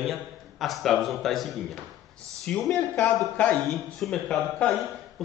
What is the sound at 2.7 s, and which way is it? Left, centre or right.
Speech, centre.